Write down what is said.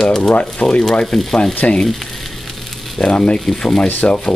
Fully ripened plantain that I'm making for myself.